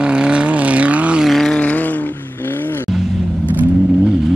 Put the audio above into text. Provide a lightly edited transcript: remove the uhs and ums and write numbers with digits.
(no speech)